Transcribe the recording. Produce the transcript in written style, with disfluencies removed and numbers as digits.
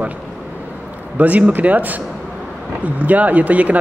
በዚህ ምክንያት እኛ የጠየቅና